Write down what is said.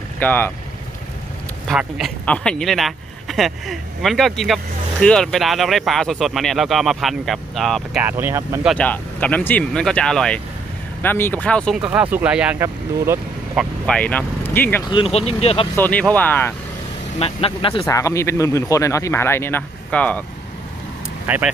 ก็ ผัก เอาอย่างนี้เลยนะ มันก็กินกับคือเวลาเราได้ปลาสดๆมาเนี่ยเราก็เอามาพันกับผักกาดตรงนี้ครับมันก็จะกับน้ำจิ้มมันก็จะอร่อย นะมีกับข้าวซุ้งกับข้าวสุกหลายอย่างครับดูรถขวักไขว่เนาะยิ่งกลางคืนคนยิ่งเยอะครับโซนนี้เพราะว่า นักศึกษาก็มีเป็นหมื่นๆคนเลยเนาะที่มหาลัยเนี่ยเนาะก็ ใครไป